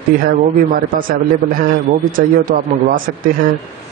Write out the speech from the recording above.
है, वो भी हमारे पास अवेलेबल हैं, वो भी चाहिए हो तो आप मंगवा सकते हैं।